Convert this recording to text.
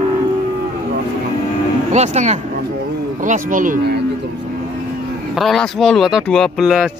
12,5. 12,8. 12,8 atau 12.